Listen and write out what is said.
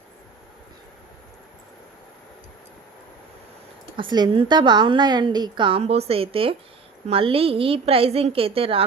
అసలు ఎంత బాగున్నాయండి కాంబోస్ అయితే. మళ్ళీ ఈ ప్రైజింగ్కి అయితే.